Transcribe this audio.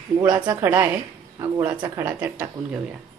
गुळाचा खडा आहे, हा गुळाचा खडा त्यात टाकून घेऊया.